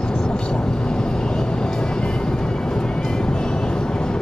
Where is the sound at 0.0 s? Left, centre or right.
Centre.